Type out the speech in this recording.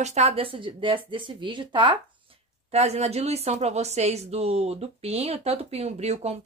Gostado desse vídeo, tá? Trazendo a diluição para vocês do pinho, tanto o pinho brilho como